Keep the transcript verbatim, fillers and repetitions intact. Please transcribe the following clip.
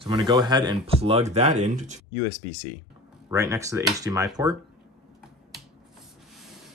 So I'm gonna go ahead and plug that in to U S B C right next to the H D M I port.